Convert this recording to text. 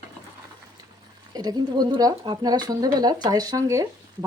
এটা কিন্তু বন্ধুরা আপনারা সন্ধ্যাবেলা চায়ের সঙ্গে।